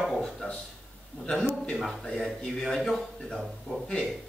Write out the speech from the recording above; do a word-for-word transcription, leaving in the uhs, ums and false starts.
Oftas, mutta nuppimahta jätti vielä johteda ko Peter.